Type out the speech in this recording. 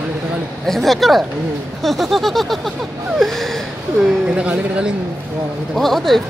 එහෙම එකර? එන කාලෙකට කලින් ඔව් හොඳයි.